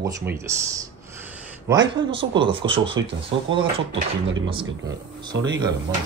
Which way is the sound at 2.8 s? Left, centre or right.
Right.